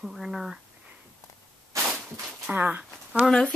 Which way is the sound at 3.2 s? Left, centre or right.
Centre.